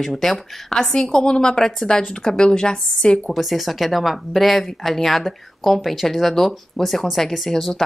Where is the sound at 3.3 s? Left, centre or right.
Centre.